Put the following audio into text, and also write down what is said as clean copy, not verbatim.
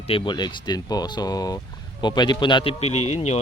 Table eggs din po. So, pwede po natin piliin yon.